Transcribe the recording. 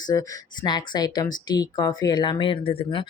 Snacks items, tea, coffee எல்லாமே இருந்ததுங்க.